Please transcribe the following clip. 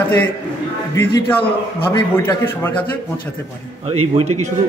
যাতে ডিজিটালভাবেই বইটাকে সবার কাছে পৌঁছাতে পারি। আর এই বইটা কি শুধু